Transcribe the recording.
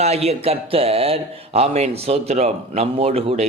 ஆகிய கர்த்தர், ஆமேன், சோத்திரம், நம்மோடு கூட.